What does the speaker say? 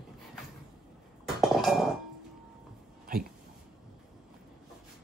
はい。